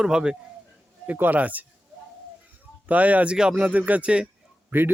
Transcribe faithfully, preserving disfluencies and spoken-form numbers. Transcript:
ভাবে এ করা আছে। তাই আজকে আপনাদের কাছে ভিডিও।